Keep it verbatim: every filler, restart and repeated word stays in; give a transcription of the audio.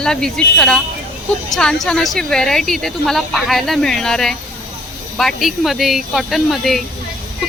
Visit करा. खूप छान छान अशी व्हेरायटी इथे तुम्हाला पाहायला मिळणार आहे. बाटिकमध्ये, कॉटनमध्ये. खूप.